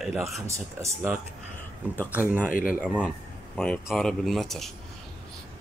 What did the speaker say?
إلى 5 أسلاك. انتقلنا إلى الأمام ما يقارب المتر.